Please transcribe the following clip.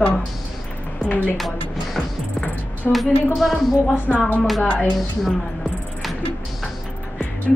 Ito, yung likod. So, feeling ko parang bukas na ako mag-aayos ng ano.